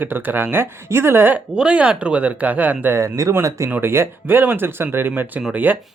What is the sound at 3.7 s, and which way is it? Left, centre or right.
Speech, right.